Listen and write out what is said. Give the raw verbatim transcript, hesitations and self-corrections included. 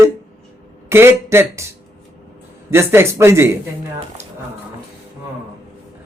K TET just explain ചെയ്യേ. Then, uh, uh, uh.